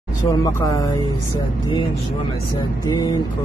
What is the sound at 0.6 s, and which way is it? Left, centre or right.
Speech, centre.